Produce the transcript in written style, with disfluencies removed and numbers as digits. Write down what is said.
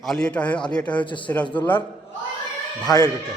আলিয়াটা হয়েছে সিরাজদৌল্লার ভাইয়ের বেটা।